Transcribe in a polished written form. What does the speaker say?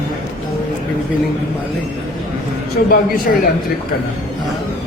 Ng Binibining Binmaley. So Baguio, sir, land trip ka na? Ah,